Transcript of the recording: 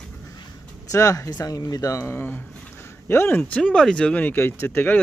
자, 이상입니다. 얘는 증발이 적으니까 이제 대가리가.